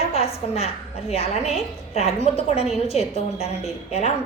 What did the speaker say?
కాసుకున్నా మరి అలానే రాగి ముద్ద కూడా నేను చేస్తూ ఉంటానండి. ఎలా.